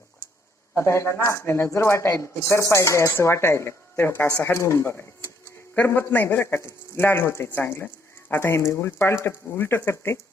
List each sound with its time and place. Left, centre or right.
0.8 s speech: left